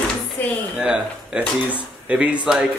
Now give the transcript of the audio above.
Insane. Yeah. If he's like